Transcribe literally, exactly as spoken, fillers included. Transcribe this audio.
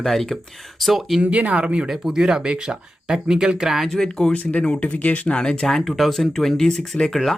ായിരിക്കും. So Indian ആർമിയുടെ പുതിയൊരു അപേക്ഷ, ടെക്നിക്കൽ ഗ്രാജുവേറ്റ് കോഴ്സിന്റെ നോട്ടിഫിക്കേഷനാണ് ജാൻ two thousand twenty സിക്സിലേക്കുള്ള.